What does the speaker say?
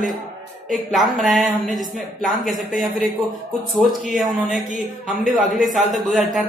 एक प्लान बनाया है हमने, जिसमें प्लान कह सकते हैं या फिर एक कुछ सोच की है उन्होंने कि हम भी अगले साल तक 2018।